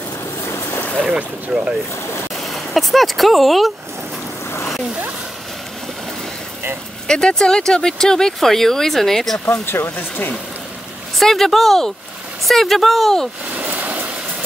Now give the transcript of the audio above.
He wants to try. That's not cool. That's a little bit too big for you, isn't it? He's going to puncture it with his teeth. Save the ball! Save the ball!